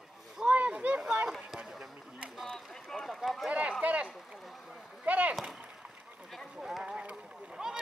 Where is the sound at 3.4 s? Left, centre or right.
Right.